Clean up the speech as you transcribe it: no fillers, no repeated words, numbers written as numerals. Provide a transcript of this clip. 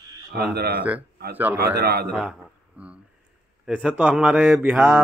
आंध्रा से चल रहा है। आंध्रा। हाँ। ऐसे तो हमारे बिहार।